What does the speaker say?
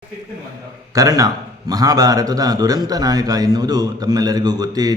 ಕರ್ಣ ಮಹಾಭಾರತದ ದುರಂತ ನಾಯಕ ಎನ್ನುವುದು ತಮ್ಮೆಲ್ಲರಿಗೂ ಗೊತ್ತೇ.